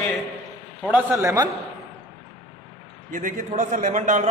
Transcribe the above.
थोड़ा सा लेमन, ये देखिए थोड़ा सा लेमन डाल रहा।